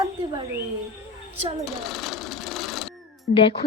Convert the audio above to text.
জানতে পারবে। চলো যাওয়া। দেখো।